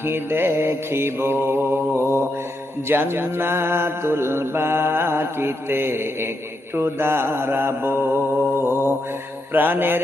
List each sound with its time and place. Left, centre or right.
0.0 s mantra: right